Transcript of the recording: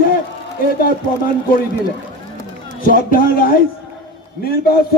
এইবাৰ প্ৰমাণ কৰি দিলে। শ্ৰদ্ধা ৰাইজ, নিৰ্বাচন।